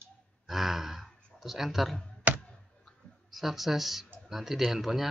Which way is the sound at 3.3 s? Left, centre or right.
Centre.